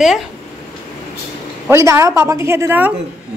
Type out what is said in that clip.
বলি দাঁড়াও, পাপাকে খেতে দাও।